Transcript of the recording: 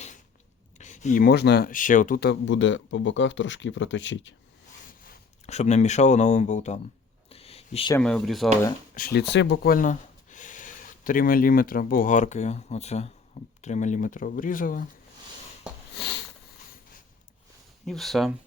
І можна ще отут буде по боках трошки проточити, щоб не мішало новим болтам. І ще ми обрізали шліци буквально 3 мм болгаркою. Оце 3 мм обрізали. І все.